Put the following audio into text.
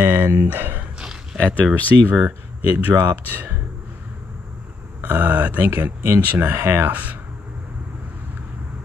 And at the receiver, it dropped, I think, an inch and a half.